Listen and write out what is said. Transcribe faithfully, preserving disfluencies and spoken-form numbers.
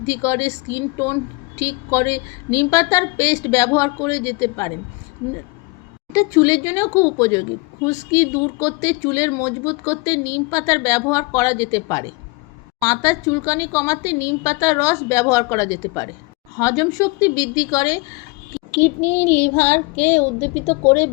করে, skin tone ঠিক করে। নিম পাতার পেস্ট ব্যবহার করে যেতে পারেন। এটা চুলের জন্যও খুব উপযোগী। খুশকি দূর করতে, চুলের মজবুত করতে নিম পাতার ব্যবহার করা যেতে পারে। মাথার চুলকানি কমাতে নিম পাতার রস ব্যবহার করা যেতে পারে। হজম শক্তি বৃদ্ধি করে, কিডনি লিভারকে উদ্দীপিত করে।